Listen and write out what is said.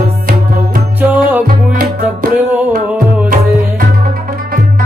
چا کوی ته پرېوځې.